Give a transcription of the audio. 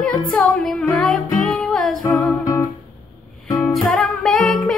You told me my opinion was wrong. Try to make me.